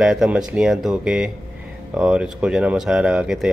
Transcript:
लाया था मछलियाँ धो के और इसको जो है ना मसाला लगा के तैयार।